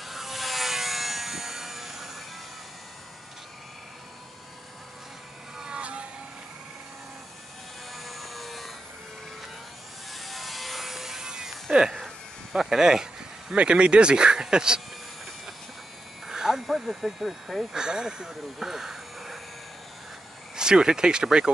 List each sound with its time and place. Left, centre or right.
0.0 s wood: centre
5.6 s vehicle: right
7.9 s wood: centre
10.1 s sawing: centre
11.7 s insect: centre
12.5 s a sound: centre
13.6 s speech: right
16.3 s a sound: centre
16.6 s speech: centre
17.7 s speech: centre
18.3 s speech: centre
20.5 s speech: centre